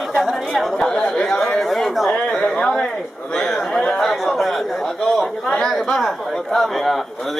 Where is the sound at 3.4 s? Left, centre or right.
Centre.